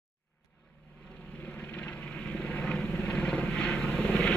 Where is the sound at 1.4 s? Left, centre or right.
Centre.